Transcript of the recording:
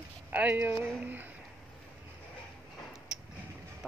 Ayun.